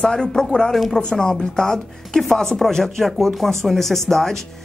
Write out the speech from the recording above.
Procurar um profissional habilitado que faça o projeto de acordo com a sua necessidade.